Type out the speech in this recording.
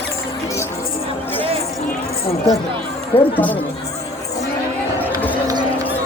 சரி சரி, பரவாயில்ல.